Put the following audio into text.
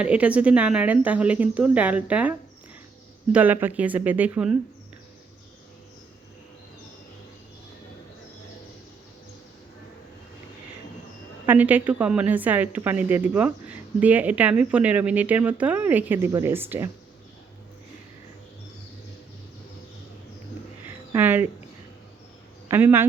আর এটা যদি না নাড়েন তাহলে কিন্তু ডালটা দলা পাকিয়ে যাবে। দেখুন, পানিটা একটু কম মনে হচ্ছে, আর একটু পানি দিয়ে দিব। দিয়ে এটা আমি 15 মিনিটের মতো রেখে দিব রেস্টে। আর আমি মাংস